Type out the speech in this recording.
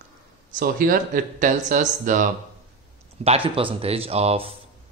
So here it tells us the battery percentage of